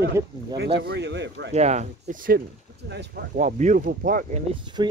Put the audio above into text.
Hidden. Depends on where you live, right? Yeah, it's hidden. It's a nice park. Wow, beautiful park, and it's free.